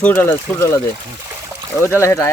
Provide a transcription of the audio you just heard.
ছোট ডালা দে, ওই ডালা হেটা।